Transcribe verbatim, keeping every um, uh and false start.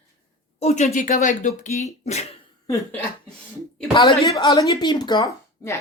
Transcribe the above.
Uciąć jej kawałek dupki. I Ale nie, ale nie pimpka. Nie.